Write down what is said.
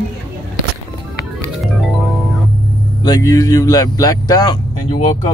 Like you like blacked out and you woke up.